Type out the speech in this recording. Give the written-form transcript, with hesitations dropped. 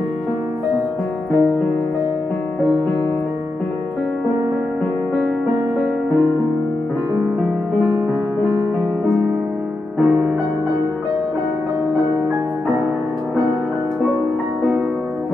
(no speech)